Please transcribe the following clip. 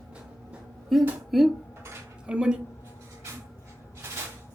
응? 응? 할머니.